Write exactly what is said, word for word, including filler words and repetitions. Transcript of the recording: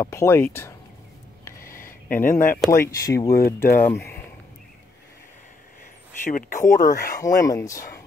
A plate, and in that plate she would um, she would quarter lemons.